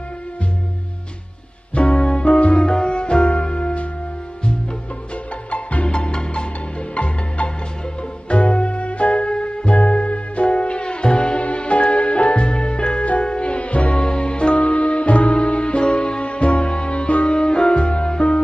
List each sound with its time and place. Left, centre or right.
1.8 s music: left
5.5 s music: left
5.9 s music: left
7.0 s music: left
9.2 s music: left
14.0 s music: left